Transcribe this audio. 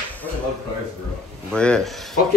I love cars, bro. But yeah.